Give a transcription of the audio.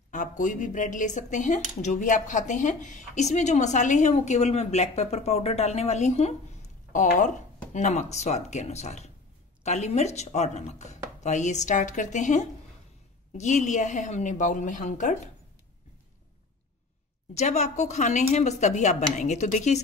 आप कोई भी ब्रेड ले सकते हैं जो भी आप खाते हैं। इसमें जो मसाले हैं वो केवल मैं black pepper powder डालने वाली हूँ और नमक स्वाद के अनुसार, काली मिर्च और नमक। तो आइए स्टार्ट करते हैं। ये लिया है हमने बाउल में हंकर्ड। जब आपको खाने हैं बस तभी आप बनाएंगे। तो देखिए।